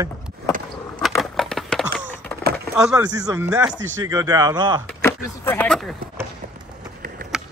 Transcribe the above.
I was about to see some nasty shit go down, huh? This is for Hector.